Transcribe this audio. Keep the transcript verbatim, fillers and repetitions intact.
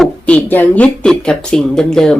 กติดยังยึดติดกับสิ่งเดิม